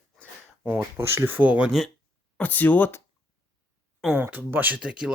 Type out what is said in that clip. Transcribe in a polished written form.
От, прошліфовані. Оці от. О, тут бачите, які.